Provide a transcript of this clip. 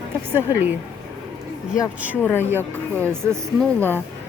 Та взагалі, я вчора як заснула.